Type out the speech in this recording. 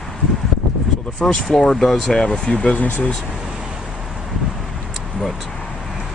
So the first floor does have a few businesses, but